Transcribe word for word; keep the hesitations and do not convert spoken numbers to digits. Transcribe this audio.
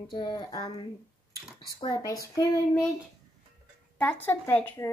The um, square base pyramid. That's a bedroom.